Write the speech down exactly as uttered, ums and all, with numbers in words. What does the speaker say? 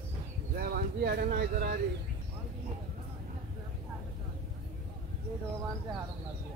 যেমন বিয়াটা নাই তোরা রে। এই।